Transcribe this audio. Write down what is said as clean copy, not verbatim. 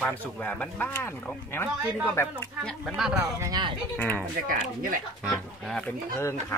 ความสุขแบบบ้านๆของเห็นไหมที่นี่ก็แบบเนี้ยบ้านๆเราง่ายๆบรรยากาศอย่างนี้แหละ เป็นเพิงเขา